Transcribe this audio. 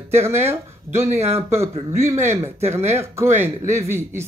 Ternaire, donné à un peuple lui-même ternaire, Cohen, Lévi,